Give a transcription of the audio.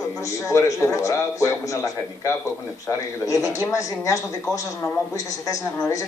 Οι χώρες του Βορρά που έχουν λαχανικά, που έχουν ψάρια κτλ. Η δική μας ζημιά στο δικό σας νομό που είστε σε θέση να γνωρίζετε.